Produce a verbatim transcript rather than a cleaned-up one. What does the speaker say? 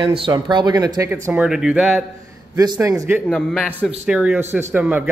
So I'm probably gonna take it somewhere to do that. This thing's getting a massive stereo system. I've got